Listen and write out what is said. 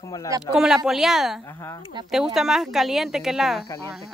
Como la poleada. Ajá. ¿Te gusta más caliente que helada? Más caliente.